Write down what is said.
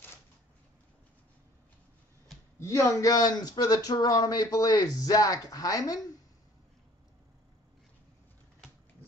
Young Guns for the Toronto Maple Leafs, Zach Hyman.